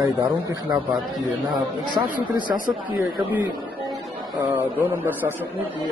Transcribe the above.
इदारों के खिलाफ बात की है, ना एक साफ सुथरी सियासत की है, कभी दो नंबर सियासत नहीं की है।